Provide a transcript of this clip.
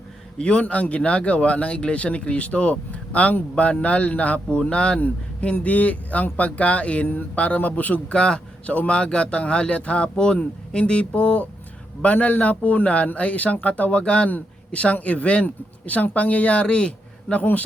Yun ang ginagawa ng Iglesia ni Cristo, ang banal na hapunan, hindi ang pagkain para mabusog ka sa umaga, tanghali at hapon. Hindi po. Banal na hapunan ay isang katawagan, isang event, isang pangyayari na kung